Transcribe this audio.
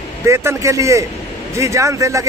वेतन के लिए जी जान से लगे।